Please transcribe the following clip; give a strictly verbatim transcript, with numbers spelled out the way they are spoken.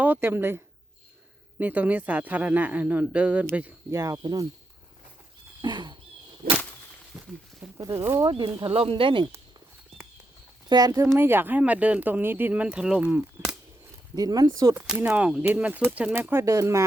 เต็มเลย นี่ตรงนี้สาธารณะอ่ะนนเดินไปยาวไปนู่น ฉันก็เดินโอ้ดินถล่มได้นี่ แฟนถึงไม่อยากให้มาเดินตรงนี้ดินมันถล่ม ดินมันสุดพี่น้อง ดินมันสุดฉันไม่ค่อยเดินมา